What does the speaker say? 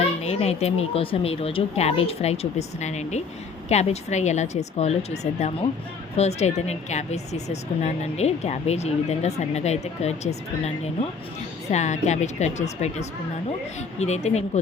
నేనైతే మీకోసం ఈరోజు క్యాబేజ్ ఫ్రై చూపిస్తున్నానండి. క్యాబేజ్ ఫ్రై ఎలా చేసుకోవాలో చూసేద్దాము. ఫస్ట్ అయితే నేను క్యాబేజ్ తీసేసుకున్నానండి. క్యాబేజ్ ఈ విధంగా సన్నగా అయితే కట్ చేసుకున్నాను నేను. క్యాబేజ్ కట్ చేసి పెట్టేసుకున్నాను. ఇదైతే నేను.